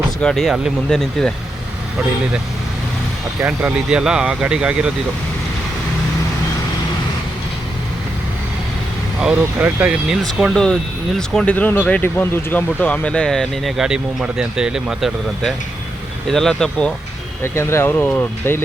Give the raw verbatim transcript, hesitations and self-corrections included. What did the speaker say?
Goods ಗಾಡಿ ಅಲ್ಲಿ ಮುಂದೆ ನಿಂತಿದೆ ನೋಡಿ, ಇಲ್ಲಿದೆ. ಆ ಕ್ಯಾಂಟ್ರಲ್ಲಿ ಇದೆಯಲ್ಲ, ಆ ಗಾಡಿಗೆ ಆಗಿರೋದು ಇದು. ಅವರು ಕರೆಕ್ಟಾಗಿ ನಿಲ್ಲಿಸ್ಕೊಂಡು ನಿಲ್ಲಿಸ್ಕೊಂಡಿದ್ರು ರೈಟಿಗೆ ಬಂದು ಉಜ್ಕೊಂಬಿಟ್ಟು ಆಮೇಲೆ ನೀನೇ ಗಾಡಿ ಮೂವ್ ಮಾಡಿದೆ ಅಂತ ಹೇಳಿ ಮಾತಾಡಿದ್ರಂತೆ. ಇದೆಲ್ಲ ತಪ್ಪು. ಯಾಕೆಂದರೆ ಅವರು ಡೈಲಿ.